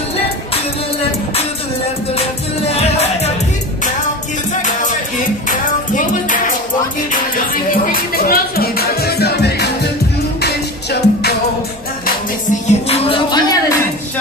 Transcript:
Left, to the left, to the left, the left, the left. Now kick down, kick down, kick down, kick What was that? Walk it by yourself. Taking the close. Give yourself and do the Cupid shuffle. Now let me see you do the On the other side.